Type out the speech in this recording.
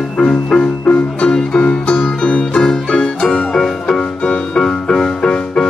(no speech)